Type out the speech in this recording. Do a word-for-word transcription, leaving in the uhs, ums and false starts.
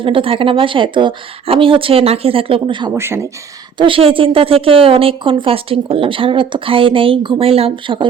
হাজব্যান্ডও থাকে না বাসায়, তো আমি হচ্ছে না খেয়ে থাকলেও কোনো সমস্যা নেই। তো সেই চিন্তা থেকে অনেকক্ষণ ফাস্টিং করলাম, সারা রাত তো খাই নাই, ঘুমাইলাম সকাল।